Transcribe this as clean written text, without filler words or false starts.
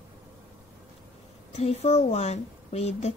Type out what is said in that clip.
341. Read the